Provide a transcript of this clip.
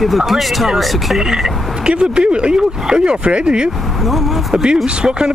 Give abuse to our security. Give abuse? Are you afraid, are you? No, I'm not. Abuse? What kind of